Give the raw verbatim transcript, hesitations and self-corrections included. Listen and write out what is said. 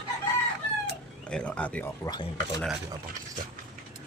Ayan ang ating okra. Yung patola natin, mga sister.